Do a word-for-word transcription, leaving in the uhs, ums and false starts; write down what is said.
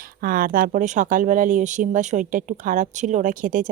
আর তারপরে সকালবেলা লিও সিম্বার শরীরটা একটু খারাপ ছিল, ওরা খেতে।